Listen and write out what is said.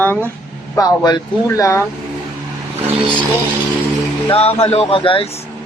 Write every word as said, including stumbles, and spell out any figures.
Bawal kulang. Diyos ko, nakakaloka, guys.